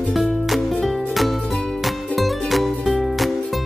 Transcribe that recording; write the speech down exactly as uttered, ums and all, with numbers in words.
(no speech)